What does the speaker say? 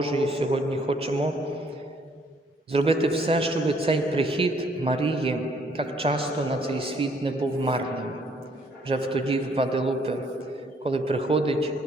Божої сьогодні хочемо зробити все, щоб цей прихід Марії так часто на цей світ не був марним. Вже тоді в Гваделупе, коли приходить.